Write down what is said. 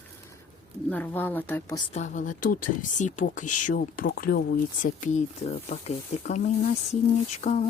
Нарвала та й поставила. Тут всі поки що прокльовуються під пакетиками насіннячка.